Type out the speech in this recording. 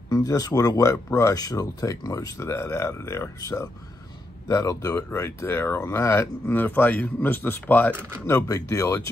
And just with a wet brush, it'll take most of that out of there. So that'll do it right there on that. And if I missed a spot, no big deal. It